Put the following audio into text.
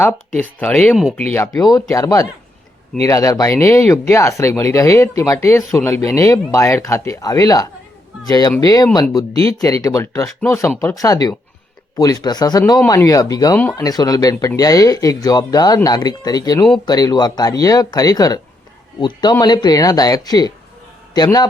તે સ્થળે મોકલી આપ્યો. ત્યારબાદ નિરાધાર ભાઈને યોગ્ય આશ્રય મળી રહે તે માટે સોનલબેને બાયડ ખાતે આવેલા જય અંબે મંદબુદ્ધિ ચેરિટેબલ ટ્રસ્ટનો સંપર્ક સાધ્યો. પોલીસ પ્રશાસનનો માનવીય અભિગમ અને સોનલબેન પંડ્યાએ એક જવાબદાર નાગરિક તરીકેનું કરેલું આ કાર્ય ખરેખર ઉત્તમ અને પ્રેરણાદાયક છે. તેમના